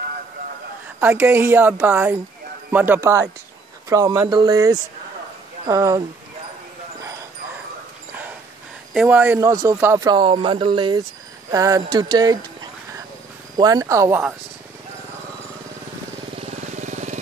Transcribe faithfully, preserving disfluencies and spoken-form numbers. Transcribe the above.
I came here by motorbike from Mandalay. Um, Inwa is not so far from Mandalay, and to take one hour.